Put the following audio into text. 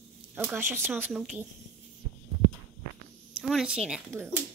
Oh gosh, it smells smoky. I want to see that blue.